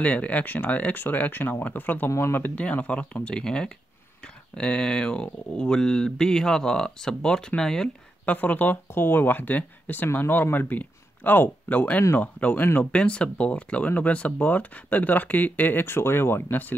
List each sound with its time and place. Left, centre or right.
0.0 s speech: centre
2.0 s speech: left
2.5 s speech: centre
8.3 s speech: left